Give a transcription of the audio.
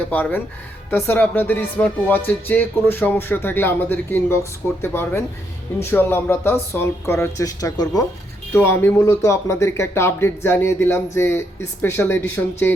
পারবেন। তাছাড়া আপনাদের স্মার্ট ওয়াচের যে কোনো সমস্যা থাকলে আমাদেরকে ইনবক্স করতে পারবেন, ইনশাল্লাহ আমরা তা সলভ করার চেষ্টা করব। তো আমি মূলত আপনাদেরকে একটা আপডেট জানিয়ে দিলাম যে special edition chain.